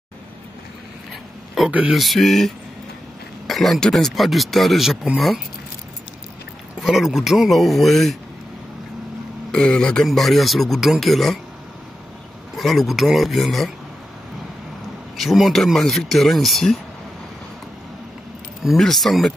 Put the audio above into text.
Ok, je suis à l'entrée principale du stade Japoma. Voilà le goudron, là où vous voyez la grande barrière, c'est le goudron qui est là. Voilà le goudron là, vient là. Je vous montre un magnifique terrain ici. 1100 mètres.